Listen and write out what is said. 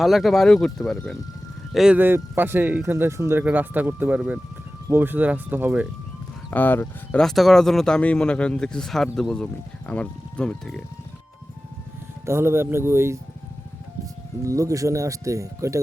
ভালো একটা বাড়িও করতে পারবেন। এই যে পাশে এইখানটায় সুন্দর একটা রাস্তা করতে পারবেন, ভবিষ্যতে রাস্তা হবে। আর রাস্তা করার জন্য তো আমি মনে করেন যে কিছু ছাড় দেবো জমি, আমার জমি থেকে। তাহলে ভাই আপনাকে ওই লোকেশনে আসতে কয় টাকা?